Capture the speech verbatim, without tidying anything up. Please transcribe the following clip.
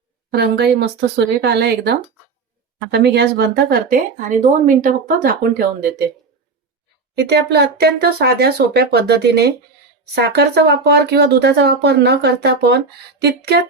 रंगही मस्त सुरेख आला एकदम. आता मी गॅस बंद करते आणि दोन मिनिटं फक्त झाकून ठेवून देते. इथे आपलं अत्यंत साध्या सोप्या पद्धतीने साखरचा वापर किंवा दुधाचा वापर न करता पण तितक्याच.